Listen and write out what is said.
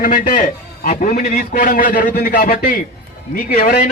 గవర్నమెంటే ఆ భూమిని తీసుకోవడం కూడా జరుగుతుంది. కాబట్టి మీకు ఎవరైనా.